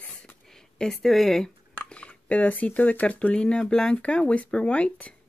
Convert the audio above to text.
Este pedacito de cartulina blanca, Whisper White.